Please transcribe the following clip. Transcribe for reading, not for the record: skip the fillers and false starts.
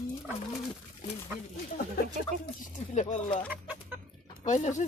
Gel gel. Düştü bile valla. Paylaşın.